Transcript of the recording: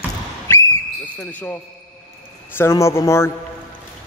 Let's finish off. Set them up, Amari.